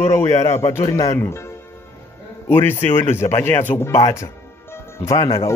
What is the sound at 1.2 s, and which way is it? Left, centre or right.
Speech, left.